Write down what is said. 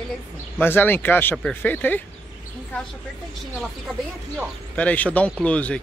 Belezinha. Mas ela encaixa perfeito aí? Encaixa perfeitinho, ela fica bem aqui, ó. Pera aí, deixa eu dar um close aqui.